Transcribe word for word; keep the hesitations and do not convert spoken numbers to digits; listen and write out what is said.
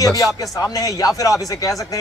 अभी आपके सामने है, या फिर आप इसे कह सकते हैं।